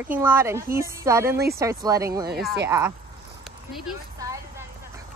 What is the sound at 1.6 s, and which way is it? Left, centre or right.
Speech, centre.